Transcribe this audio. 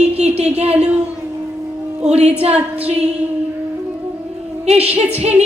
কেটে গেল ওরে যাত্রী, এসেছে।